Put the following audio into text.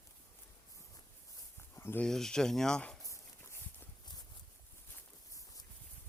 Do jeżdżenia.